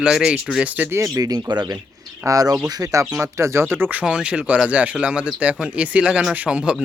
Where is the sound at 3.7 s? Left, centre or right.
Right.